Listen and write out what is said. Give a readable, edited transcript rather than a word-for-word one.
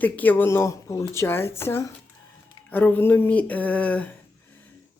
Таке воно виходить.